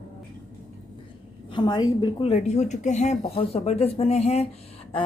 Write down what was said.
हमारे ये बिल्कुल रेडी हो चुके हैं, बहुत ज़बरदस्त बने हैं।